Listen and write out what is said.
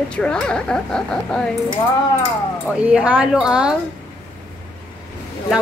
Try. Wow! O, ihalo ang.